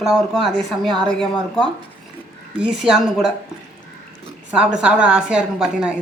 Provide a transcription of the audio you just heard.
இருக்கும், அதே சமயம் ஆரோக்கியமாக இருக்கும், ஈஸியானு கூட சாப்பிட சாப்பிட ஆசையாக இருக்கும். பார்த்தீங்கன்னா.